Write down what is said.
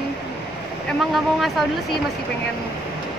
Emang nggak mau ngasih tau dulu sih, masih pengen.